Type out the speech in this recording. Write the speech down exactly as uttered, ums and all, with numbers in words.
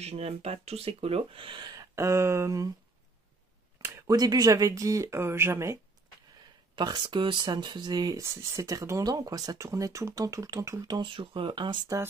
Je n'aime pas tous ces colos. Euh, au début, j'avais dit euh, jamais, parce que ça ne faisait, c'était redondant, quoi. Ça tournait tout le temps, tout le temps, tout le temps sur euh, Insta,